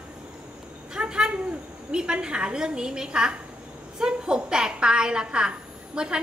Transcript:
ถ้าท่านมีปัญหาเรื่องนี้ไหมคะ เส้นผมแตกปลายล่ะค่ะ เมื่อท่าน